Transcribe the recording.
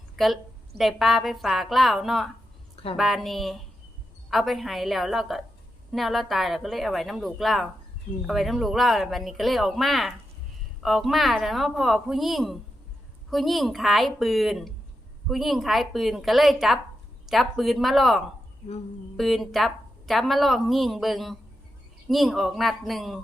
ก็ได้ปลาไปฝากลาวเนาะ ค่ะ บาดนี้เอาไปให้แล้ว ลาวก็แนวลาวตายแล้วก็เลยเอาไว้นำลูกลาว เอาไว้นำลูกลาว แล้วบัดนี้ก็เลยออกมา ออกมาแล้วมาพ้อผู้หญิง ผู้หญิงขายปืน ผู้หญิงขายปืนก็เลยจับปืนมาลอง ปืนจับมาลองยิงเบิ่ง ยิงออกนัดหนึ่ง